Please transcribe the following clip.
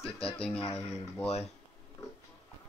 Get that thing out of here, boy.